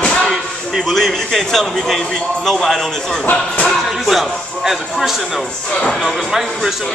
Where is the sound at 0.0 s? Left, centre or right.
Left.